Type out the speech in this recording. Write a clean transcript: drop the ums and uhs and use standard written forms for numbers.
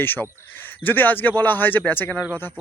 এইসব। যদি আজকে বলা হয় যে বেচা কেনার কথা।